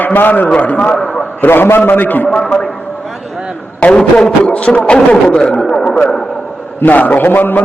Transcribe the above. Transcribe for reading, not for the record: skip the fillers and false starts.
রহমানের রহিম। রহমান মানে কি? অল্প অল্প, অল্প অল্প দয়ালু না। রহমান মানে।